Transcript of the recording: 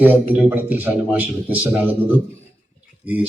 നിരൂപണത്തിൽ സാനുമാഷ് വ്യത്യസ്തനാകുന്നതും ഈ.